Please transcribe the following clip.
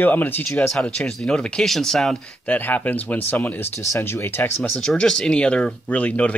I'm going to teach you guys how to change the notification sound that happens when someone is to send you a text message or just any other really notification.